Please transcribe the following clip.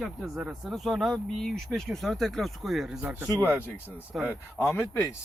Yapacağız arasını. Sonra bir 3-5 gün sonra tekrar su koyarız arkasına. Su vereceksiniz. Tabii. Evet. Ahmet Bey,